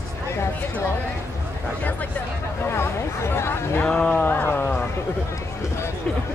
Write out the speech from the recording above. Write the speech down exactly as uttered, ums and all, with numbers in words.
That's cool. Wow, nice hair. No.